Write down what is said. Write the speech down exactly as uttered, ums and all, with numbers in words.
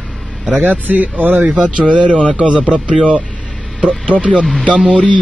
Ragazzi, ora vi faccio vedere una cosa proprio, pro- proprio da morire.